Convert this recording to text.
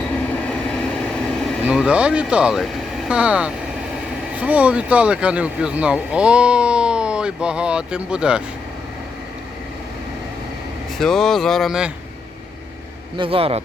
Ну да, Віталик. Ха. Свого Віталика не впізнав. Ой, багатим будеш. Все, зараз ми. Не зараз.